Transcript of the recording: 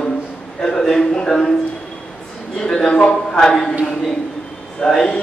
Etoɗen huntanen yimɓe ɓen fof haajuuji mun ɗin. So a yii.